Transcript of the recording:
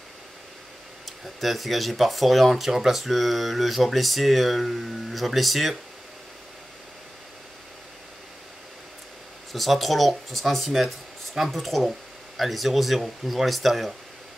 La tête dégagée par Florian qui remplace le joueur blessé. Le joueur blessé. Ce sera trop long, ce sera un 6 mètres. Ce sera un peu trop long. Allez, 0-0, toujours à l'extérieur.